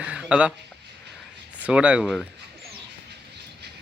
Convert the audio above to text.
அதான் சூடாக போகுது.